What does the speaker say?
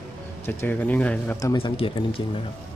จะเจอกันง่ายๆนะครับ ถ้าไม่สังเกตกันจริงๆนะครับ